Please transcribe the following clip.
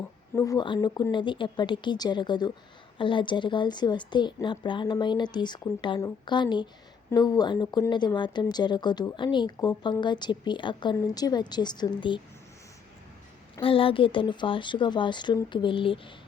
నువ్వు అనుకున్నది ఎప్పటికీ జరగదు. అలా జరగాల్సి వస్తే నా ప్రాణమైనా తీసుకుంటాను, కానీ నువ్వు అనుకున్నది మాత్రం జరగదు అని కోపంగా చెప్పి అక్కడి నుంచి వచ్చేస్తుంది. అలాగే తను ఫాస్ట్గా వాష్రూమ్కి వెళ్ళి.